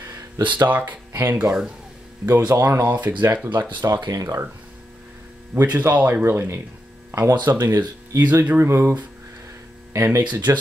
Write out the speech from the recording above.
The stock handguard goes on and off exactly like the stock handguard, which is all I really need. I want something that's easy to remove and makes it just